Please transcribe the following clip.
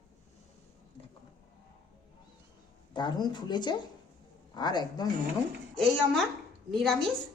দেখো দারুণ ফুলেছে আর একদম নরম। এই আমার নিরামিষ।